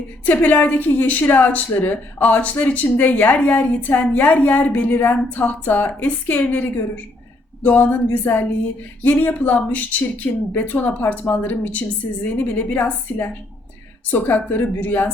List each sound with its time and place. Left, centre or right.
0.3 s a woman's voice: left